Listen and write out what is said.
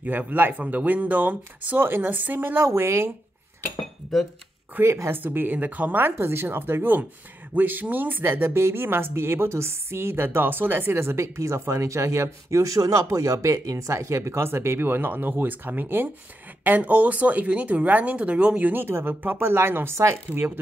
You have light from the window. So in a similar way, the crib has to be in the command position of the room, which means that the baby must be able to see the door. So let's say there's a big piece of furniture here. You should not put your bed inside here because the baby will not know who is coming in. And also, if you need to run into the room, you need to have a proper line of sight to be able to